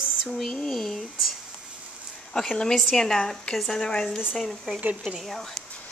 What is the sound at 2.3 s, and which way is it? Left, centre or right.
Speech, centre.